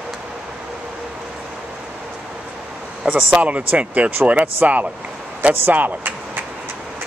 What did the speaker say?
That's a solid attempt there, Troy. That's solid. That's solid.